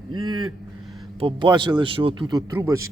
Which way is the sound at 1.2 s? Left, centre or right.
Right.